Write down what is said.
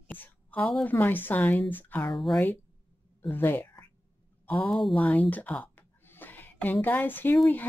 All of my signs are right there, all lined up. And guys, here we